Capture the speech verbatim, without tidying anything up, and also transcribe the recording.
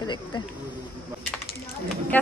देखते हैं।